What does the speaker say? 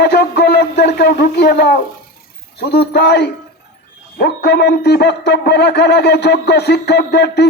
অযোগ্য লোকদেরকেও ঢুকিয়ে দাও। শুধু তাই, মুখ্যমন্ত্রী বক্তব্য রাখার আগে যোগ্য শিক্ষকদের।